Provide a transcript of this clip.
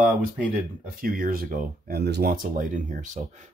Was painted a few years ago, and there's lots of light in here, so.